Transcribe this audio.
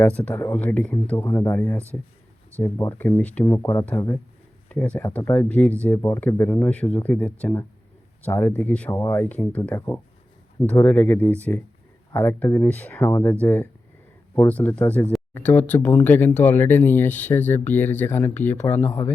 আছে তার অলরেডি কিন্তু ওখানে দাঁড়িয়ে আছে যে বরকে মিষ্টিমুখ করাতে হবে, ঠিক আছে। এতটাই ভিড় যে বরকে বেরোনোর সুযোগই দিচ্ছে না। চারিদিকে সবাই কিন্তু দেখো ধরে রেখে দিয়েছে। আর একটা জিনিস আমাদের যে পরিচালিত আছে যে দেখতে পাচ্ছ বোনকে কিন্তু অলরেডি নিয়ে এসছে যে বিয়ের যেখানে বিয়ে পড়ানো হবে।